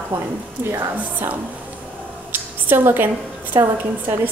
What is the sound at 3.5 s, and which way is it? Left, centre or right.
Speech, right.